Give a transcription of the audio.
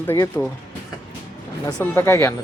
तर घेतो, नसेल तर काय घेणार.